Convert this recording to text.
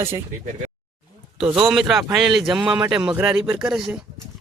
છે. તો જો મિત્રો, આ ફાઇનલી જમવા માટે મગરા રિપેર કરે છે.